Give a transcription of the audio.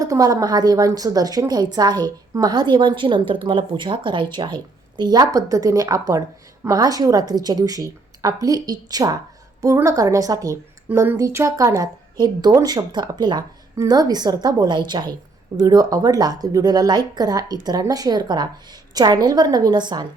तुम्हाला महादेवांचं दर्शन घ्यायचं आहे, महादेवांची नंतर तुम्हाला पूजा करायची आहे. तर या पद्धतीने आपण महाशिवरात्रीच्या दिवशी आपली इच्छा पूर्ण करण्यासाठी नंदीच्या कानात हे दोन शब्द आपल्याला न विसरता बोलायचे आहे. व्हिडिओ आवडला तर व्हिडिओला लाईक करा, इतरांना शेअर करा. चॅनेलवर नवीन असाल.